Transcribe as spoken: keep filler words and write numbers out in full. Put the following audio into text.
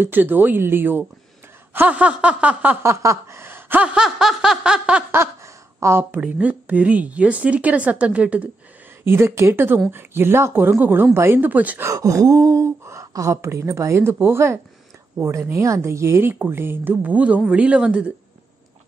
முழிச்சதோ இல்லையோ, அப்படின்னு பெரிய சிரிக்கிற சத்தம் கேட்டது. இதை கேட்டதும் எல்லா குரங்குகளும் பயந்து போச்சு. ஓ அப்படின்னு பயந்து போக உடனே அந்த ஏரிக்குள்ளேந்து பூதம் வெளியில வந்தது.